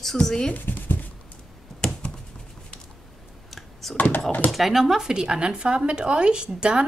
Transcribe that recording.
Zu sehen. So, den brauche ich gleich nochmal für die anderen Farben mit euch. Dann